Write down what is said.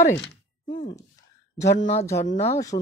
ঝর্ণা ঝর্ণা।